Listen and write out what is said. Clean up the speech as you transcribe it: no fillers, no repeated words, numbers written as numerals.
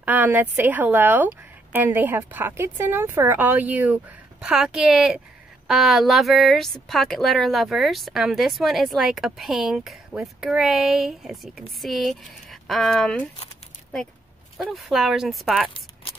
That say hello, and they have pockets in them for all you pocket lovers, pocket letter lovers. This one is like a pink with gray, as you can see, like little flowers and spots.